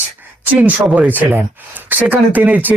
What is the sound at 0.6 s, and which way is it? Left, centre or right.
Speech, right.